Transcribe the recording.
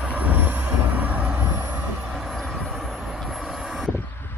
(no speech)